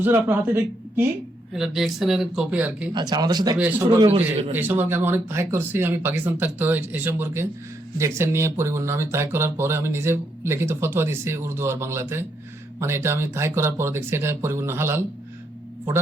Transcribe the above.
হুজুর, আপনার হাতে এটা কি? এটা ডিএক্সএনের কপি আর কি। আচ্ছা, আমাদের সাথে তবে এই একটু ছোট করে পরিচয় করবেন। সম্পর্কে আমি অনেক তাহাক করছি। আমি পাকিস্তান থাকতে এই সম্পর্কে ডিএক্সএন নিয়ে পরিপূর্ণ আমি তাহাক করার পরে আমি নিজে লিখিত ফতোয়া দিচ্ছি উর্দু আর বাংলাতে। মানে এটা আমি তাহাক করার পরে দেখছি এটা পরিপূর্ণ হালাল।